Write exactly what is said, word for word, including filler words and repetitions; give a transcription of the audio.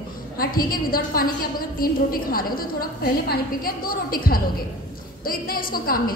हाँ ठीक है, विदाउट पानी के आप अगर तीन रोटी खा रहे हो तो थोड़ा पहले पानी पी के आप दो रोटी खा लोगे, तो इतना ही उसको काम मिल।